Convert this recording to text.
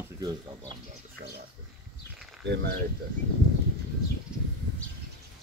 Göz qabağındadır şəraiti. Deməyə ehtiyac yoxdur.